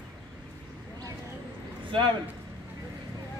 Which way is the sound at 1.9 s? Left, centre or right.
Right.